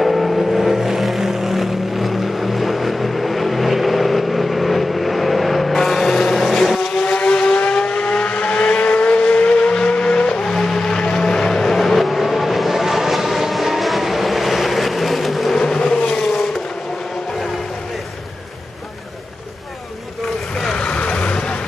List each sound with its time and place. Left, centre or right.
0.0 s vehicle: centre
7.1 s vehicle: left
10.4 s vehicle: centre
15.5 s vehicle: centre
15.8 s vehicle: left
20.6 s vehicle: centre
20.9 s vehicle: left